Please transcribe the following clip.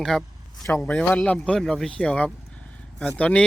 ครับ ช่องปัญญวัฒน์ลำเพิ่น Official ครับ ตอนนี้